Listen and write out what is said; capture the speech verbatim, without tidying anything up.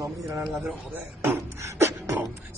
Mira al ladrone.